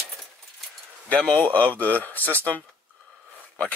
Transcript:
Demo of the system. My